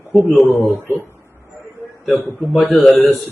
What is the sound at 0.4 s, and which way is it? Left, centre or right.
Speech, left.